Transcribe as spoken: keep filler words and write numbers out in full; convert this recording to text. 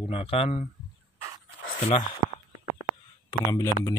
Gunakan setelah pengambilan benih.